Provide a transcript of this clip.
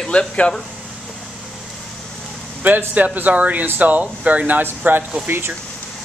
Lip cover. Bed step is already installed. Very nice and practical feature.